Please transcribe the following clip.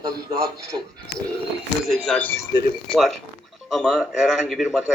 Tabii daha birçok göz egzersizleri var ama herhangi bir materyal